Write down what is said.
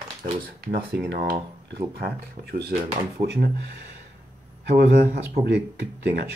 There was nothing in our little pack, which was unfortunate. However, that's probably a good thing actually.